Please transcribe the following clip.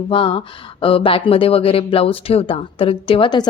जेव्हा बॅकमध्ये वगैरे ब्लाऊज ठेवता तर तेव्हा त्याचा.